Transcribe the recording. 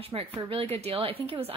Poshmark for a really good deal. I think it was